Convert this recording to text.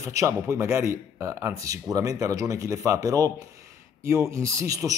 Facciamo, poi magari, anzi sicuramente ha ragione chi le fa, però io insisto.